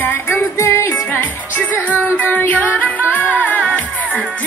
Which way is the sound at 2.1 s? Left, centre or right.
Left.